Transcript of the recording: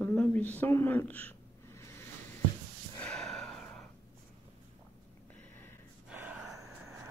I love you so much.